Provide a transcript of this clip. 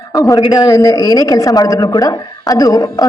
ಹೊರಗಡೆ ಏನೇ ಕೆಲಸ ಮಾಡಿದ್ರು ಕೂಡ ಅದು.